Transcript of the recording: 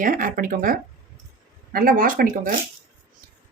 Add பண்ணிக்கோங்க. நல்லா wash பண்ணிக்கோங்க.